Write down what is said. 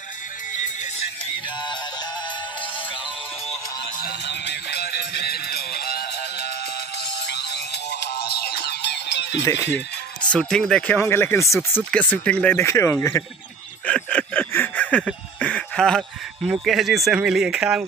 देखिए शूटिंग देखे होंगे लेकिन सुत सुत के शूटिंग नहीं देखे होंगे। हाँ, मुकेश जी से मिलिए क्या।